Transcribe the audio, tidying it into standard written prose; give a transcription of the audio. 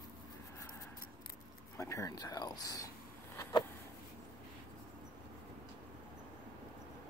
My parents' house.